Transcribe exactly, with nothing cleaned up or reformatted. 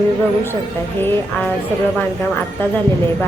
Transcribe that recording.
तुम्ही बघू शकता, हे आ, सगळं बांधकाम आत्ता झालेलं आहे.